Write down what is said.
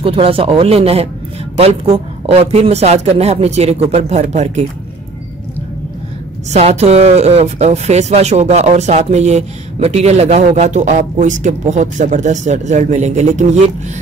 को थोड़ा सा और लेना है पल्प को, और फिर मसाज करना है अपने चेहरे के ऊपर भर भर के। साथ फेस वॉश होगा और साथ में ये मटेरियल लगा होगा तो आपको इसके बहुत ज़बरदस्त रिजल्ट मिलेंगे। लेकिन ये